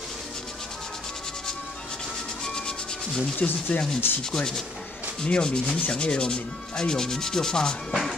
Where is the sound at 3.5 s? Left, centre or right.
Left.